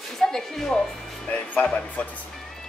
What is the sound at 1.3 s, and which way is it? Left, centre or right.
Speech, left.